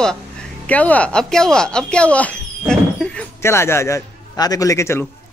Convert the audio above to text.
क्या हुआ अब, क्या हुआ अब, क्या हुआ? चल आजा आजा, आजा को लेके चलूं।